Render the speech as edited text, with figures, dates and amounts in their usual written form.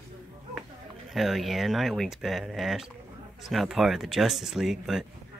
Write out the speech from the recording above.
Hell yeah, Nightwing's badass. It's not part of the Justice League, but